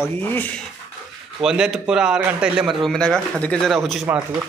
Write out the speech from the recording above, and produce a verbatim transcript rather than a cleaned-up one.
ಒಂದೇ ಪೂರ ಆರು ಗಂಟೆ ಇಲ್ಲೇ ಮರಿ ರೂಮಿನಾಗ, ಅದಕ್ಕೆ ಜರ ಹುಚ್ಚುಚ್ಚು ಮಾಡತ್ತದು.